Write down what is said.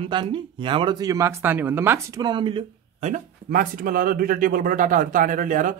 तान्ने, यहाँबाट चाहिँ यो मार्क्स तान्यो भने त मार्कसिट बनाउन मिल्यो हैन। मार्कसिटमा लगेर दुईटा टेबलबाट डाटाहरू तानेर ल्याएर।